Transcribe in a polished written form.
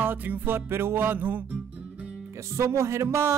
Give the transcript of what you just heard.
A triunfar peruano, que somos hermanos.